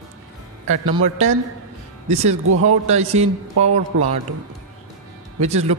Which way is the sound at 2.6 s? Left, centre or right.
Centre.